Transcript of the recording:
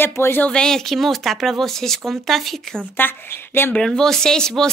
Depois eu venho aqui mostrar pra vocês como tá ficando, tá? Lembrando vocês, se